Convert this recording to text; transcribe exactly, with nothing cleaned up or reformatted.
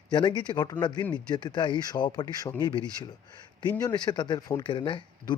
জানা গিয়েছে, ঘটনার দিন নির্যাতিতা এই সহপাঠীর সঙ্গেই বেরিয়েছিল। তিনজন এসে তাদের ফোন কেড়ে নেয়।